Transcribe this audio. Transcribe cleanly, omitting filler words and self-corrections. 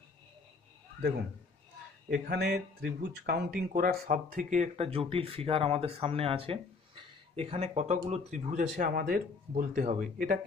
দেখুন, এখানে ত্রিভুজ কাউন্টিং করার সব থেকে একটা জটিল ফিগার আমাদের সামনে আছে। এখানে কতগুলো ত্রিভুজ আছে আমাদের বলতে হবে। এটা।